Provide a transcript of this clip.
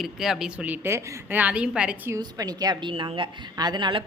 இருக்குது அப்படின்னு சொல்லிட்டு அதையும் பறித்து யூஸ் பண்ணிக்க அப்படின்னாங்க. அதனால்.